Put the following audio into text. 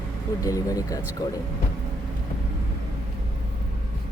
Food delivery কাজ করে।